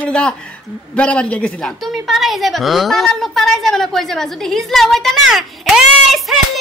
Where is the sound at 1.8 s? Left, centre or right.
Centre.